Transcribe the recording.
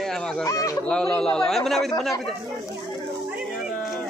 लाओ, લાવો, લાવો, લાવો, મને આપી દે, મને આપી દે.